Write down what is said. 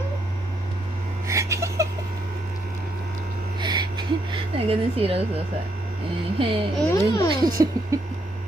Na ganun si Rose sa. Eh, ganun.